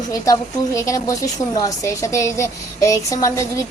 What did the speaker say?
তারপর টু এখানে বসলে শূন্য আসছে। এর সাথে এই যে এক্স এর মানটা যদি